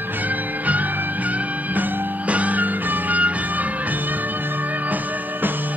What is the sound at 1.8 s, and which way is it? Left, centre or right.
Music, right.